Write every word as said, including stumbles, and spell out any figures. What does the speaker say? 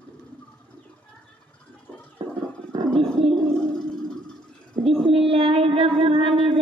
बिस्मिल्लाहिर्रहमानिर्रहीम।